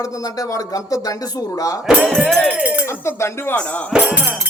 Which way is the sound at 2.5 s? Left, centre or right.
Right.